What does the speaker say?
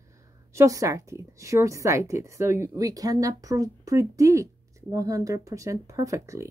Short-sighted. So we cannot predict 100% perfectly.